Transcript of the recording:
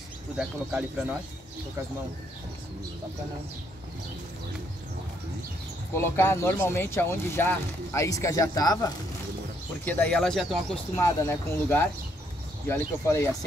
Se puder colocar ali pra nós, tô com as mãos. Só pra não. Colocar normalmente aonde já a isca já tava, porque daí elas já estão acostumadas, né, com o lugar. E olha o que eu falei, a